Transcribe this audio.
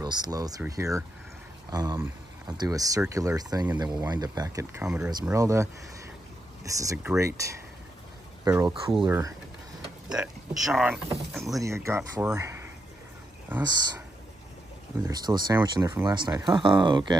Real slow through here. I'll do a circular thing and then we'll wind up back at Comedero Esmeralda. This is a great barrel cooler that John and Lydia got for us. Ooh, there's still a sandwich in there from last night. Haha, okay.